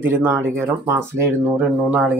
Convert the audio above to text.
ഇതിൽ നാളികേരം മാസത്തിൽ 700 800 നാളികേരം.